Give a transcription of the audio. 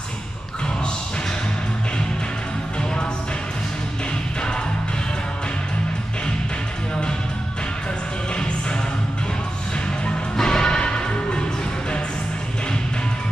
Take precaution before I start to leave down. Yeah, 'cause it's interesting.